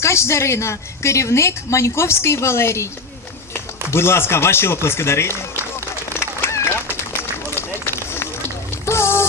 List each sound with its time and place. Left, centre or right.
0.0 s a woman's voice: left
6.0 s fowl: left
8.7 s a sound: left